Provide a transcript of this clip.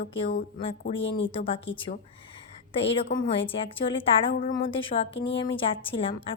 কেউ কুড়িয়ে নিত বা কিছু। তো এরকম হয়েছে। অ্যাকচুয়ালি তাড়াহুড়োর মধ্যে সোহাগকে নিয়ে আমি যাচ্ছিলাম, আর।